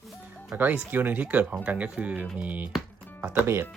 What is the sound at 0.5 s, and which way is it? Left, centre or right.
Speech, right.